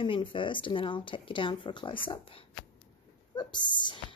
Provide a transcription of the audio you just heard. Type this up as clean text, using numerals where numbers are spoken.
In first, and then I'll take you down for a close-up. Whoops.